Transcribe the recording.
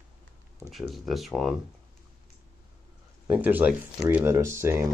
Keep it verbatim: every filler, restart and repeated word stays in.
which is this one. I think there's like three that are same.